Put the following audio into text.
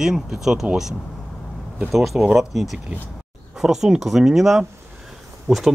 508, для того, чтобы обратки не текли. Форсунка заменена.